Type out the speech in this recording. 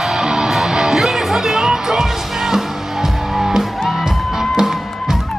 You ready for the encores now?